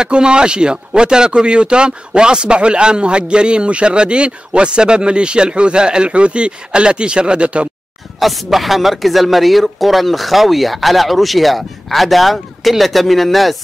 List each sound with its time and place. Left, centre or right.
0.0 s a man's voice: right
8.2 s speech: centre